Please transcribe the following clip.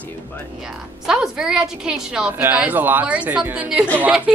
Do, but yeah. So that was very educational. If you guys learned something new today.